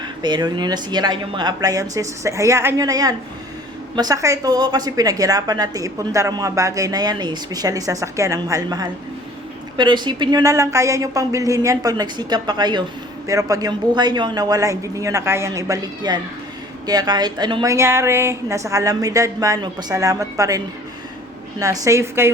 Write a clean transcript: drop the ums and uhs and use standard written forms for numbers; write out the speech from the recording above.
Pero yung nasira yung mga appliances, hayaan nyo na yan. Masakit, oo, kasi pinaghirapan natin ipundar ang mga bagay na yan eh, especially sa sasakyan, ang mahal-mahal. Pero isipin nyo na lang, kaya nyo pang bilhin yan pag nagsikap pa kayo. Pero pag yung buhay nyo ang nawala, hindi niyo na kayang ibalik yan. Kaya kahit anong mangyari, nasa kalamidad man, magpasalamat pa rin na safe kayo.